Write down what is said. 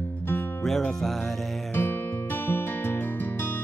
Rarefied air.